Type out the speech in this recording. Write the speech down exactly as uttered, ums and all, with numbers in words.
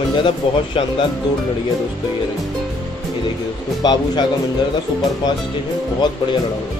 मंजर था, बहुत शानदार दौड़ लड़ी है दोस्तों ये रही। ये देखिए दोस्तों बाबू शाह का मंजर था, super fast station, बहुत बढ़िया लड़ा।